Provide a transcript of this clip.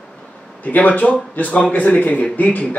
ठीक है बच्चों, जिसको हम कैसे लिखेंगे, d theta.